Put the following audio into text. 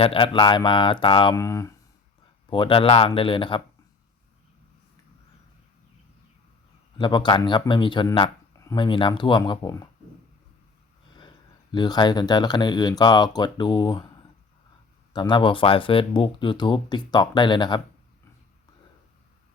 ท add ไลน์มาตาม โพสต์ด้านล่างได้เลยนะครับ รับประกันครับไม่มีชนหนักไม่มีน้ำท่วมครับผม หรือใครสนใจรถคันอื่นๆก็กดดู ตามหน้าโปรไฟล์ Facebook YouTube TikTok ได้เลยนะครับ